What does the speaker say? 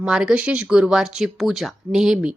मार्गशीर्ष गुरुवारची पूजा नेहमी.